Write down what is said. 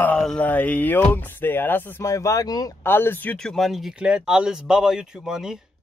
Alter, Jungs, Digga, das ist mein Wagen. Alles YouTube Money geklärt. Alles Baba YouTube Money.